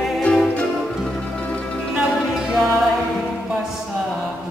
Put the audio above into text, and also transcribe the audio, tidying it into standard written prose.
Nagbigay pa sa